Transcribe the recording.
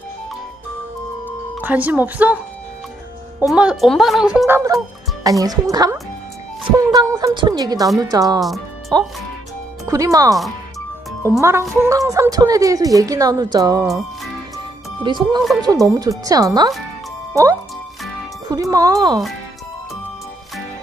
관심 없어? 엄마랑 송강 삼촌 얘기 나누자. 어? 그림아, 엄마랑 송강 삼촌에 대해서 얘기 나누자. 우리 송강 삼촌 너무 좋지 않아? 어? 그림아.